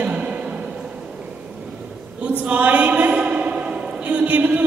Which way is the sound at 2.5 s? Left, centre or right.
Right.